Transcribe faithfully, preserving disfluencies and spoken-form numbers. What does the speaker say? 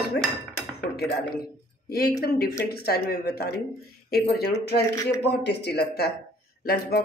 इसमें फोड़ के डालेंगे। ये एकदम डिफरेंट स्टाइल में मैं बता रही हूँ, एक बार ज़रूर ट्राई कीजिए, बहुत टेस्टी लगता है। Lunch box.